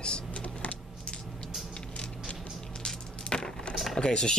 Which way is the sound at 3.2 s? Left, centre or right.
Left.